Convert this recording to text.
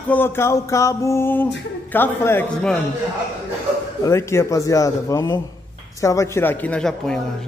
Colocar o cabo K-Flex, mano. Olha aqui, rapaziada, vamos. Esse cara vai tirar aqui, né? Já põe lá.